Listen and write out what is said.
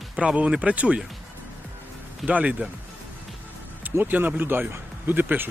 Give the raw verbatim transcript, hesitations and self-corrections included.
Правило не працює. Далі йдемо. От я наблюдаю. Люди пишуть.